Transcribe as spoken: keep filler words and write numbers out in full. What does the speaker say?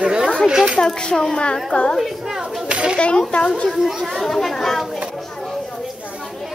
Mag ik dat ook zo maken? Dat ene touwtje moet je zo maken.